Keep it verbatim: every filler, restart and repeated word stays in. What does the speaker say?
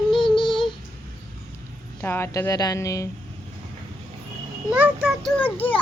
ടാറ്റ തരാന്.